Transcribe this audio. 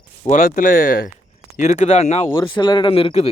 உலகத்தில் இருக்குதான்னா ஒரு சிலரிடம் இருக்குது.